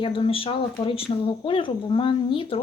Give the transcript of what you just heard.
Я домішала коричневого кольору, бо мені